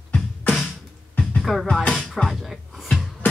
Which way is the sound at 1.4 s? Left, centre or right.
Centre.